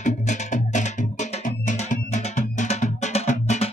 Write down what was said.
(no speech)